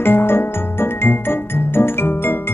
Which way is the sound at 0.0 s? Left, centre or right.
Left.